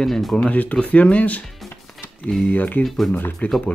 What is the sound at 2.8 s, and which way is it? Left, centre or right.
Speech, centre.